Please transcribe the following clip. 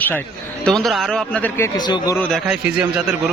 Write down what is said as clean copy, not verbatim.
60। তো বন্ধুরা আরো আপনাদেরকে কিছু গরু দেখাই, ফ্রিজিয়ান জাতের গরু।